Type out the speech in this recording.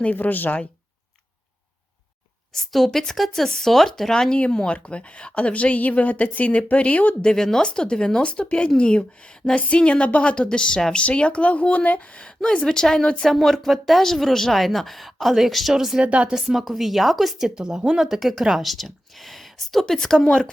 Врожай. Ступіцька – це сорт ранньої моркви, але вже її вегетаційний період 90-95 днів. Насіння набагато дешевше, як лагуни. Ну і, звичайно, ця морква теж врожайна, але якщо розглядати смакові якості, то лагуна таки краще. Ступіцька морква.